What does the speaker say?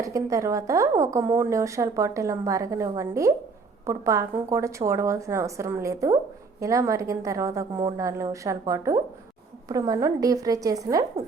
మరిగిన తర్వాత ఒక 3 నిమిషాల పాటు ఇలా మరగనివ్వండి. ఇప్పుడు పాకం కూడా చూడవలసిన అవసరం లేదు. ఇలా మరిగిన తర్వాత ఒక 3-4 నిమిషాల పాటు ఇప్పుడు మనం డీప్ ఫ్రై చేసిన